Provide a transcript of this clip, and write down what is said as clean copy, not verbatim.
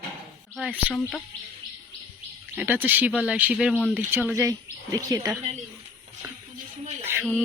আশ্রমটা, এটা হচ্ছে শিবালয়, শিবের মন্দির। চলো যাই দেখি, এটা সুন্দর।